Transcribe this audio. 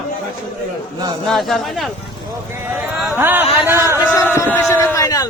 না স্যার। হ্যাঁ, final. Final.